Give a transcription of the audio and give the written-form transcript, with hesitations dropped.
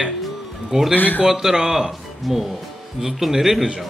ゴールデンウィーク終わったらもうずっと寝れるじゃん。